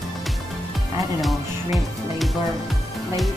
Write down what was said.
I don't know, shrimp flavor.